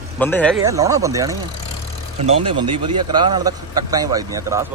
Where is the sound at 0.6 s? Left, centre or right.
Centre.